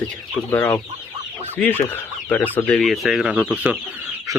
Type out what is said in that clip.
Позбирав свіжих, пересадив її, це якраз ото все, що.